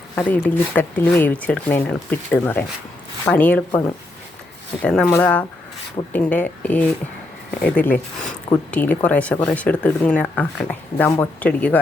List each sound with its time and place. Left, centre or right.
0.2 s speech: centre